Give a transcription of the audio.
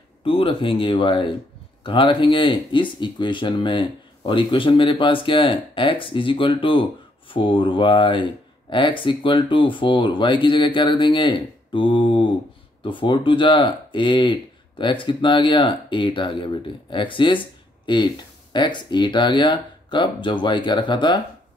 2 रखेंगे y। कहाँ रखेंगे? इस इक्वेशन में। और इक्वेशन मेरे पास क्या है? X is equal to 4y, x equal to 4, y की जगह क्या रख देंगे? 2, तो 4 2 जा 8, तो x कितना आ गया? 8 आ गया बेटे। X is 8, x 8 आ गया। कब? जब y क्या रखा था?